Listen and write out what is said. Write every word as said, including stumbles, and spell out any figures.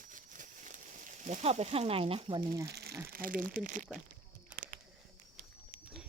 เดี๋ยวเข้าไปข้างในนะวันนี้นะอ่ะให้เบนขึ้นคลิปก่อน